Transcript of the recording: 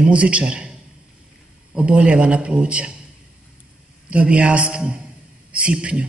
Muzičar oboljeva na pluća. Dobije astmu, sipnju.